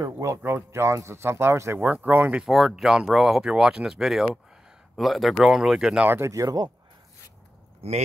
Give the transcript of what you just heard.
Wiltgrow John's sunflowers. They weren't growing before, John Bro. I hope you're watching this video. Look, they're growing really good now. Aren't they beautiful?